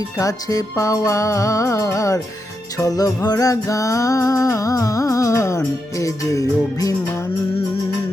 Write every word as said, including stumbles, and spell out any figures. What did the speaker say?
কাছে পাওয়ার ছল ভরা গান, এ যে অভিমান।